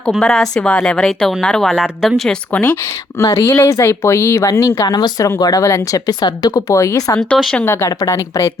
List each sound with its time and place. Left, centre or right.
0.1 s speech: centre
2.5 s speech: centre
3.2 s speech: left
6.1 s speech: left
6.7 s speech: left
7.2 s speech: centre
7.6 s a woman's voice: left